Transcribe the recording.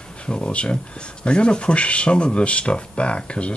Fill those in. I'm going to push some of this stuff back because